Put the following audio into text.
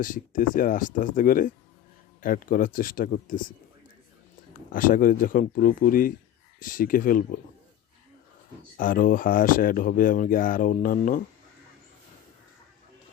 শিখতেছি আর আস্তে আস্তে করে অ্যাড করার চেষ্টা করতেছি। আশা করি যখন পুরোপুরি শিখে ফেলবো আরও হাঁস অ্যাড হবে, এমনকি আরও অন্যান্য।